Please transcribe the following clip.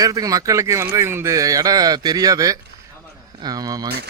நேரத்துக்கு மக்களுக்கு வந்து இந்த இடம் தெரியாது. ஆமாம் ஆமாங்க.